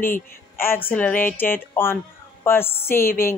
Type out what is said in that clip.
Exhilarated on perceiving.